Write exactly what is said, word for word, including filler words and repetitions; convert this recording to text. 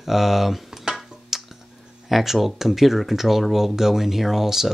uh, actual computer controller will go in here also.